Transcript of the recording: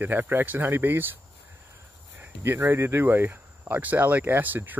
At Halftracks and Honeybees, getting ready to do a oxalic acid